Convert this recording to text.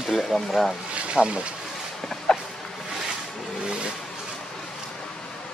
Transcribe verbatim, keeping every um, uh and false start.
ទម្លាក់កាមេរ៉ាខំ។